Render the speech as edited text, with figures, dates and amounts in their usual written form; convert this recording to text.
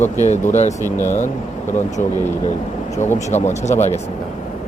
즐겁게 노래할 수 있는 그런 쪽의 일을 조금씩 한번 찾아봐야겠습니다.